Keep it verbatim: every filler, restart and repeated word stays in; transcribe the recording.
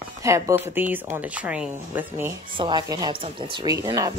Have both of these on the train with me so I can have something to read. And I've